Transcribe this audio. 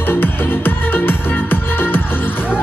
(no speech)